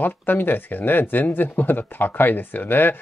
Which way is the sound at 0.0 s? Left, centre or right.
Left.